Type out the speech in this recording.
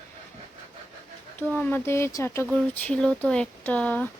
তো আমাদের চারটা গরু ছিল, তো একটা।